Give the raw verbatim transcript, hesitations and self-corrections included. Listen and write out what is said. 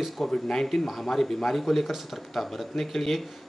इस Covid nineteen महामारी बीमारी को लेकर सतर्कता बरतने के लिए।